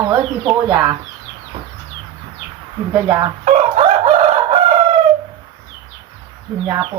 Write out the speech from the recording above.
เอ้ย ขี้โพยา กินแต่ยา กินยาปว